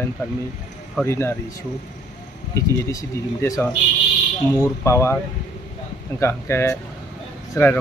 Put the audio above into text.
Permit, foreigner issue, TTAADC delimitation, more power, hwnkha hwnkhe chwrai.